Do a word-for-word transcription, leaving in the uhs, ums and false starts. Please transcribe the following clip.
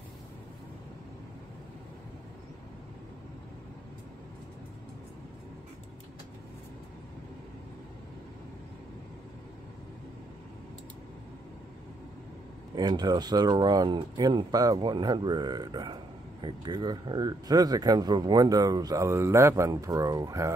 Intel Celeron N five one hundred, eight gigahertz. Says it comes with Windows eleven Pro.